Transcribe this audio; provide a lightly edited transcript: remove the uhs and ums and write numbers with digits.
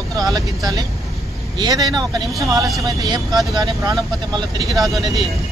ఒక్కరూ ఆలకించాలి. ఏదైనా ఒక నిమిషం ఆలస్యం అయితే ఏం కాదు, కానీ ప్రాణం పోతే మళ్ళీ తిరిగి రాదు అనేది.